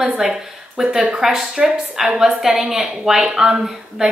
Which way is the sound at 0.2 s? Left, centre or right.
Centre.